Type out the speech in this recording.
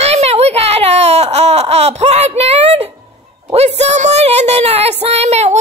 We got partnered with someone, and then our assignment